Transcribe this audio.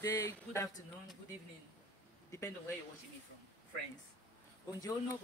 Day, good afternoon, good evening, depending on where you're watching me from, friends. Buongiorno.